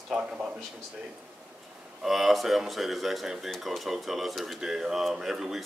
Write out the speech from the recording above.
Talking about Michigan State. I'm gonna say the exact same thing Coach Hoke tell us every day. Every week.